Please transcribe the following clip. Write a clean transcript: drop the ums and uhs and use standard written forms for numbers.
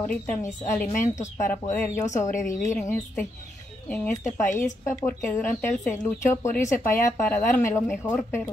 Ahorita mis alimentos para poder yo sobrevivir en este país, pues, porque durante él se luchó por irse para allá para darme lo mejor, pero.